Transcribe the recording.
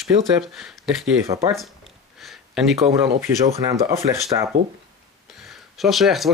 Gespeeld hebt, leg je die even apart. En die komen dan op je zogenaamde aflegstapel. Zoals gezegd, wordt